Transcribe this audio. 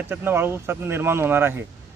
याच्यातनं वाळू उपसातनं निर्माण होणार आहे.